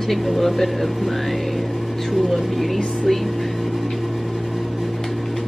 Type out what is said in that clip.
Take a little bit of my Tula Beauty Sleep.